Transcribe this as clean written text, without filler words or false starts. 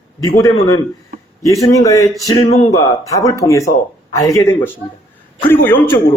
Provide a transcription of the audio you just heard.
니고데모는 예수님과의 질문과 답을 통해서 알게 된 것입니다. 그리고 영적으로.